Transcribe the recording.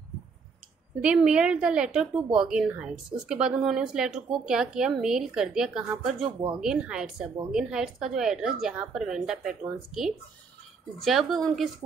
They mailed the letter to Boggin Heights. उसके बाद उन्होंने उस लेटर को क्या किया, मेल कर दिया। कहाँ पर, जो बॉगिन हाइट्स है, बॉगिन हाइट्स का जो एड्रेस जहाँ पर वेंडा पेट्रोन्स्की जब उनके स्कूल।